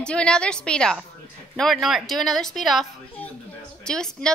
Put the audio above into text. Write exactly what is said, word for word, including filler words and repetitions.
Do another speed off. Nort, Nort, do another speed off. Do a, no.